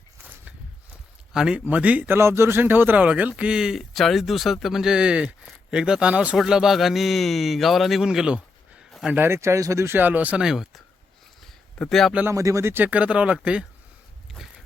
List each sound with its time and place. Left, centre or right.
1.3 s speech: centre
1.5 s speech: right
2.0 s speech: right; by 6.3 s centre
6.3 s speech: centre
9.1 s speech: right
9.4 s speech: right
10.0 s speech: right
10.3 s speech: centre
11.4 s a sound: centre
12.3 s speech: right
12.6 s speech: right
12.9 s speech: right